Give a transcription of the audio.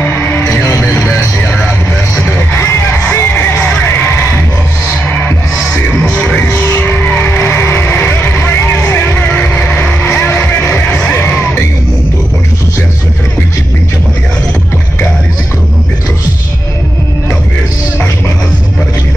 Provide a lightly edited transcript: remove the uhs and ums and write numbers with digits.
If you're gonna be the best, you gotta ride the best to do it. We have seen history. Nós nascemos para isso. The greatest ever has been bested. Em um mundo onde o sucesso é frequentemente avaliado por placares e cronômetros, talvez haja uma razão para admirar.